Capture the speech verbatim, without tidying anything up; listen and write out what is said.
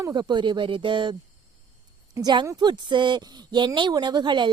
முகப்பரு வருது. Junk foods, எண்ணெய் உணவுகள்.